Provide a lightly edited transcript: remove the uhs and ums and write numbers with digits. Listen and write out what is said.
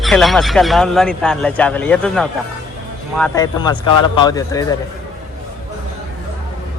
त्याला मस्का लावून लावून इथं आणला चहा प्यायला, येतच नव्हता. मग आता येतो, मस्कावाला पाव देतोय जरा.